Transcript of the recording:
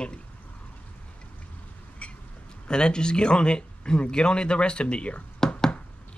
And then just get on it the rest of the year.